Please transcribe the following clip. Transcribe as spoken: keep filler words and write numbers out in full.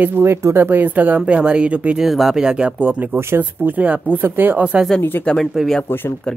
Facebook पे, Twitter पे, Instagram पे हमारे ये जो पेजेस हैं वहाँ पे जाके आपको अपने क्वेश्चंस पूछने आप पूछ सकते हैं और साथ साथ नीचे कमेंट पे भी आप क्वेश्चन करके।